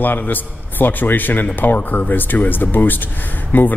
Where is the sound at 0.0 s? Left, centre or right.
Left.